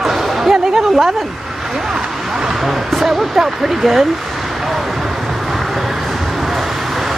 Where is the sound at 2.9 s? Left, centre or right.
Centre.